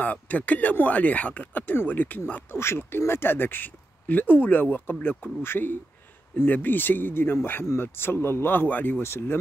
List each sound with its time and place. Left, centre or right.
0.0 s speech: left
2.5 s speech: left
9.0 s speech: left